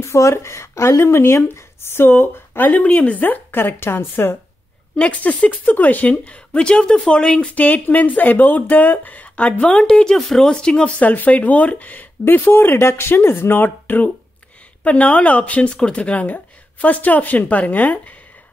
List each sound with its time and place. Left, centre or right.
0.0 s speech: left
4.9 s speech: left
7.5 s speech: left; by 10.1 s centre
10.1 s speech: centre
10.5 s speech: centre
10.9 s speech: left
14.8 s speech: left
15.7 s speech: centre; by 18.1 s left